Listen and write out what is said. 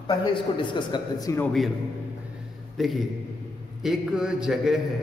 पहले इसको डिस्कस करते हैं। सिनोवियल, देखिए एक जगह है।